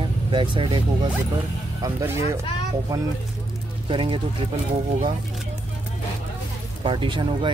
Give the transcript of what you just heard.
Back side एक होगा zipper, अंदर ये ओपन करेंगे तो ट्रिपल वो होगा, पार्टीशन होगा।